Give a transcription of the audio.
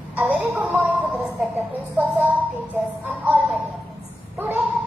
A very good morning to the respected principal sir, teachers and all my dear friends. Today